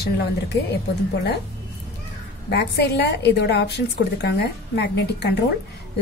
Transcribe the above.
வந்திருக்கு எப்போதும் போல. பேக் சைடில் இதோட ஆப்ஷன்ஸ் கொடுத்துருக்காங்க. Magnetic control,